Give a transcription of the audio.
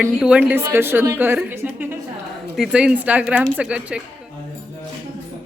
One two one discussion कर, तिचं Instagram सगळं चेक कर.